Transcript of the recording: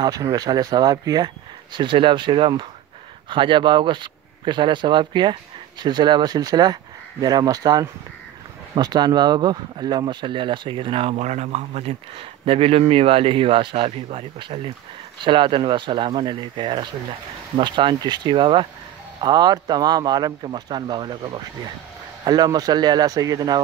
आप के साले सवाब किया। सिलसिला सिलसिला ख्वाजा बाबा के साले सवाब किया। सिलसिला ब सिलसिला मेरा मस्तान मस्तान बाबा को। अल्लाहुम्मा सल्ली अला सय्यिदना व मौलाना मुहम्मदिन नबील उम्मी वालिहि व अस्हाबिहि बारिक वसल्लम सलातन व सलामन अलैका या रसूलुल्लाह। मस्तान चिश्ती बाबा और तमाम आलम के मस्तान बाबा को बख्श दिया। अल्लाहुम्मा सल्ली अला सय्यिदना।